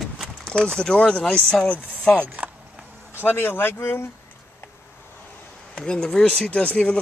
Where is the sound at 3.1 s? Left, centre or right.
Left.